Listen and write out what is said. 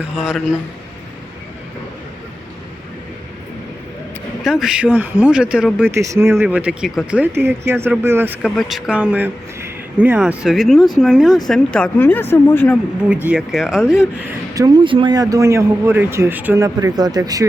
Гарно. Так що можете робити сміливо такі котлети, як я зробила з кабачками. М'ясо. Відносно м'яса, так, м'ясо можна будь-яке, але чомусь моя доня говорить, що, наприклад, якщо